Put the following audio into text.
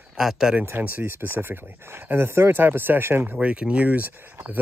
at that intensity specifically. And the third type of session where you can use